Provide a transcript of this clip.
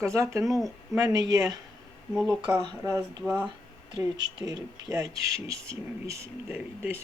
Казати, ну, в мене є молока. Раз, два, три, чотири, п'ять, шість, сім, вісім, дев'ять, 10.